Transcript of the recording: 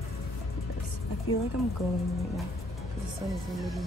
Yes, I feel like I'm glowing right now because the sun is literally.